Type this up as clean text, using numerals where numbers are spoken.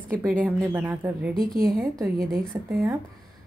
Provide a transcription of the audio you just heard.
इसके पेड़े हमने बनाकर रेडी किए हैं, तो ये देख सकते हैं आप।